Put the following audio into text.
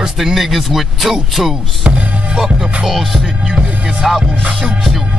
Worse than niggas with tutus. Fuck the bullshit, you niggas, I will shoot you.